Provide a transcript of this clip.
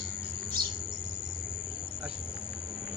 আসো।